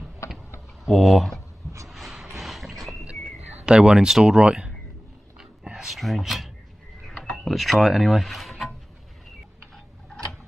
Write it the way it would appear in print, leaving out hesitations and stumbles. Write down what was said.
Or they weren't installed right. Yeah, strange. Well, let's try it anyway.